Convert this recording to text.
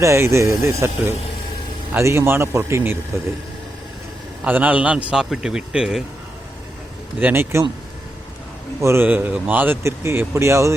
இது சற்று அதிகமான புரோட்டீன் இருப்பது. அதனால் நான் சாப்பிட்டு விட்டு தினைக்கும் ஒரு மாதத்திற்கு எப்படியாவது.